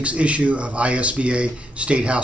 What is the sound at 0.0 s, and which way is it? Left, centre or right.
Speech, right.